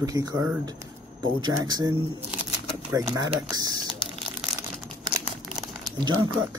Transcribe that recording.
Rookie card, Bo Jackson, Greg Maddux, and John Kruk.